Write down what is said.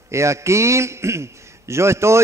He aquí, yo estoy.